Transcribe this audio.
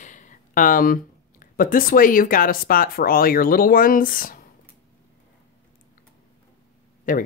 But this way you've got a spot for all your little ones. There we